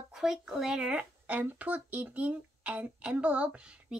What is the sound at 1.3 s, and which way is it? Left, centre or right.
A child's voice, right.